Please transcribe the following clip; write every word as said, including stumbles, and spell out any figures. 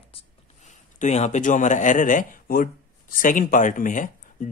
तो यहाँ पे जो हमारा एरर है वो सेकंड पार्ट में है।